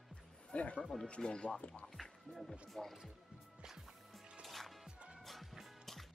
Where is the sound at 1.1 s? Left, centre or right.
Left.